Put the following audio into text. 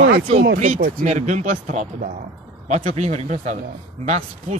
M-ați oprit mergând pe stradă. Da. M-ați oprit mergând pe stradă. Da. Mi-a spus.